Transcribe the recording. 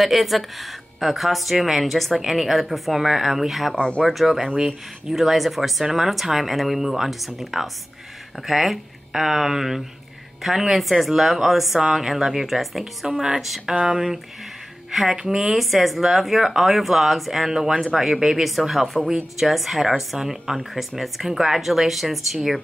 But it's a costume, and just like any other performer, we have our wardrobe and we utilize it for a certain amount of time, and then we move on to something else. Okay? Tan Nguyen says, love all the song and love your dress. Thank you so much. Hack Me says, love all your vlogs and the ones about your baby is so helpful. We just had our son on Christmas. Congratulations to your